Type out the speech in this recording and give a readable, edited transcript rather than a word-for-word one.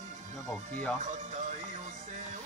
这五支哦。